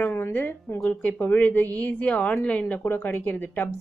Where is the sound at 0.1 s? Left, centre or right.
Left.